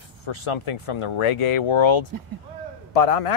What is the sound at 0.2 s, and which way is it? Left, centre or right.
Speech, left.